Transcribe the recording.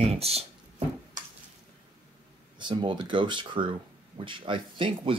The symbol of the Ghost Crew, which I think was